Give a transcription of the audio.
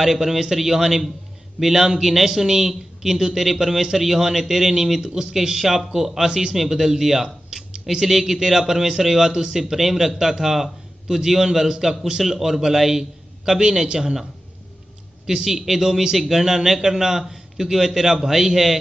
हमारे परमेश्वर यहोवा ने बिलाम की नहीं सुनी, किंतु तेरे परमेश्वर यहोवा ने तेरे निमित्त उसके शाप को आशीष में बदल दिया, इसलिए कि तेरा परमेश्वर यहोवा तुझसे प्रेम रखता था। तू जीवन भर उसका कुशल और भलाई कभी नहीं चाहना। किसी एदोमी से घृणा न करना, क्योंकि वह तेरा भाई है।